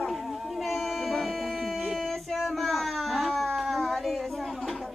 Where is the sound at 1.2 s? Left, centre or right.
Centre.